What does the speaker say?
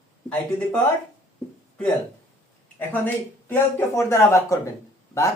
I to the power 12। এখন এই 12কে 4 দ্বারা ভাগ করবেন, ভাগ।